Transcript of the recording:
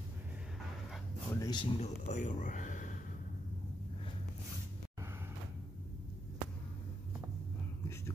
Lacing the oil. Is the